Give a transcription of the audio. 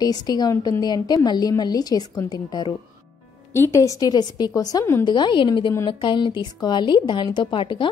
టేస్టీగా ఉంటుంది అంటే మళ్ళీ మళ్ళీ చేసుకుని తింటారు. ఈ టేస్టీ రెసిపీ కోసం ముందుగా 8 మునక్కాయలని తీసుకోవాలి. దానితో పాటుగా